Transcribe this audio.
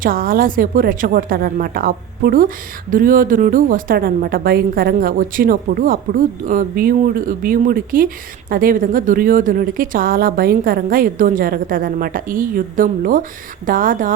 చాలాసేపు రెచ్చగొడతాడనమాట. అప్పుడు దుర్యోధనుడు వస్తాడనమాట భయంకరంగా. వచ్చినప్పుడు అప్పుడు భీముడికి అదేవిధంగా దుర్యోధనుడికి చాలా భయంకరంగా యుద్ధం జరుగుతుంది అనమాట. ఈ యుద్ధంలో దాదాపు.